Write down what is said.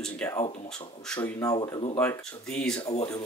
And get out the muscle. I'll show you now what they look like. So these are what they look